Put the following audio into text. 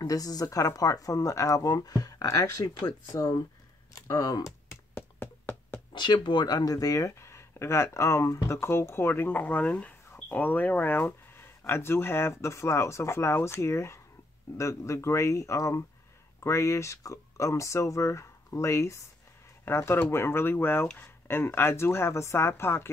This is a cut apart from the album. I actually put some chipboard under there. I got the cold cording running all the way around. I do have the flower, some flowers here. The gray, grayish silver lace, and I thought it went really well. And I do have a side pocket.